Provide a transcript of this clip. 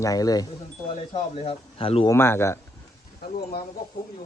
ใหญ่เลย โดยส่วนตัวเลยชอบเลยครับ ถ้าลูกออกมาก็ ถ้ารวมมามันก็คุ้มอยู่